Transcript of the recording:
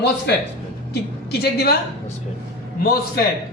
MOSFET. কি কি check দিবা? মসফেট।